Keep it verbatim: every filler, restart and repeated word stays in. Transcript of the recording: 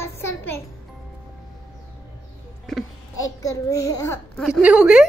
Sir पे एक रुपये। कितने हो गए?